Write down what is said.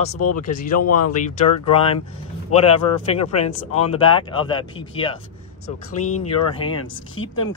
Possible, because you don't want to leave dirt, grime, whatever, fingerprints on the back of that PPF. So clean your hands, keep them.